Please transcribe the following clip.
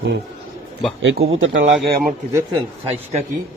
বাহ, এই কবুতরটা লাগে আমার কি দেখছেন সাইজটা কি?